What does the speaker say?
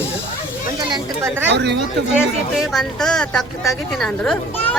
ಮುಂಜಾನೆ 8ಕ್ಕೆ ಬಂದ್ರೆ JCB ಬಂತು, ತೆಗಿತೀನಿ ಅಂದ್ರು.